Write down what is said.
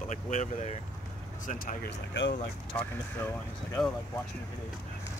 But like way over there. So then Tiger's like, oh, like talking to Phil, and he's like, oh, like watch me hit it.